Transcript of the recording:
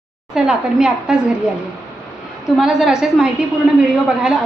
चला तर मी आत्ताच घरी आले. तुम्हाला जर असेच माहितीपूर्ण व्हिडिओ बघायला.